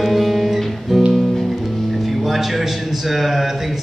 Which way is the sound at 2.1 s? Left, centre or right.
Centre.